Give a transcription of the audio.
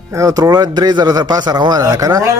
تروړه 3000 تر پاسه روانه ده کنه؟